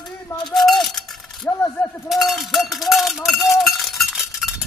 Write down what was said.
مازوت، يلا زيت فرام، زيت فرام، مازوت.